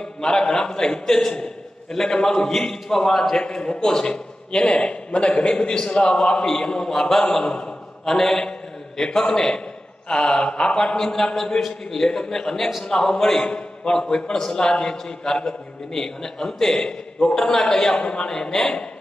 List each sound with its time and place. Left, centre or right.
0.0 s a man's voice: centre
3.4 s a man's voice: left
16.7 s a man's voice: left